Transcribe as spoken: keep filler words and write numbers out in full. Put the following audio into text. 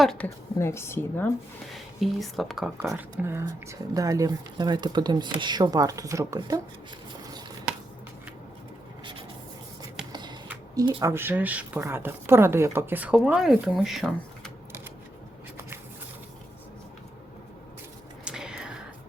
Карти, не всі, да? І слабка карта. Далі давайте подивимося, що варто зробити. І, а вже ж, порада. Пораду я поки сховаю, тому що.